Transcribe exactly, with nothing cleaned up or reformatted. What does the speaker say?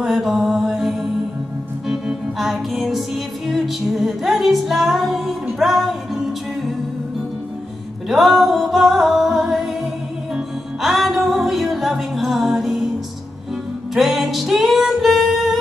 Boy, I can see a future that is light and bright and true. But oh boy, I know your loving heart is drenched in blue.